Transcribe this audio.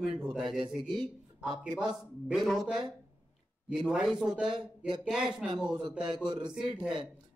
होता है, जैसे कि आपके पास बिल होता है, इनवॉइस होता है, या कैश मेमो हो सकता है, कोई रिसीट है।